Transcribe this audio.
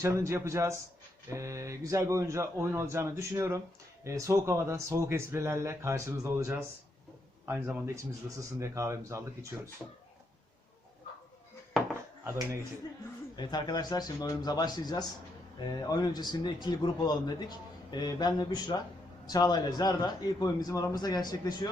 Challenge yapacağız. Güzel bir oyun olacağını düşünüyorum. Soğuk havada soğuk esprilerle karşınızda olacağız. Aynı zamanda içimiz ısınsın diye kahvemizi aldık, içiyoruz. Hadi oyuna geçelim. Evet arkadaşlar, şimdi oyunumuza başlayacağız. Oyun öncesinde ikili grup olalım dedik. Benle Büşra, Çağla'yla Zerda. İlk oyun bizim aramızda gerçekleşiyor.